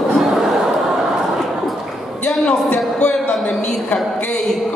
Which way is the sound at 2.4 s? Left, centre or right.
Left.